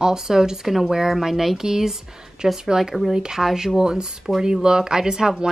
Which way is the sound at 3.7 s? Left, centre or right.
Centre.